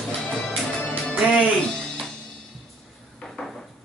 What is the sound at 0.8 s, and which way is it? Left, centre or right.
Music, centre.